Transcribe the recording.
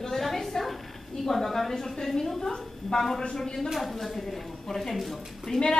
De la mesa y cuando acaben esos 3 minutos vamos resolviendo las dudas que tenemos. Por ejemplo, primera.